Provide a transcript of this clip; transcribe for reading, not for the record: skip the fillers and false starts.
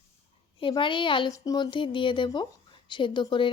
এবার এই আলুর মধ্যে দিয়ে দেব সেদ্ধ করে।